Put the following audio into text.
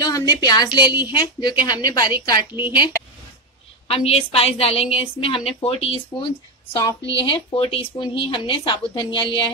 तो हमने प्याज ले ली है जो कि हमने बारीक काट ली है। हम ये स्पाइस डालेंगे इसमें। हमने 4 टीस्पून सौंफ लिए हैं, 4 टीस्पून ही हमने साबुत धनिया लिया है।